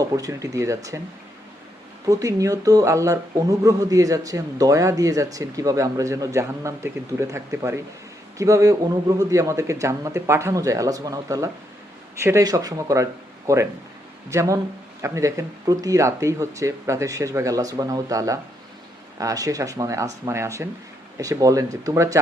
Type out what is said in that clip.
Opportunity দিয়ে যাচ্ছেন, প্রতিনিয়ত আল্লাহর অনুগ্রহ দিয়ে যাচ্ছেন, দয়া দিয়ে যাচ্ছেন, কিভাবে আমরা যেন জাহান্নাম থেকে দূরে থাকতে পারি, কিভাবে অনুগ্রহ দিয়ে আমাদেরকে জান্নাতে পাঠানো যায়, আল্লাহ সুবহানাহু ওয়া তাআলা সেটাই সবসময় করেন। যেমন আপনি দেখেন, প্রতি রাতেই হচ্ছে রাতের শেষ ভাগে আল্লাহ সুবহানাহু ওয়া তাআলা শেষ আসমানে আসেন, এসে বলেন যে তোমরা